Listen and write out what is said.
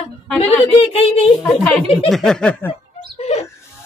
मैंने तो देखा ही नहीं।